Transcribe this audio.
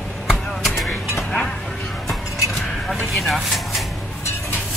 ฮะ มันไม่กินเหรอ?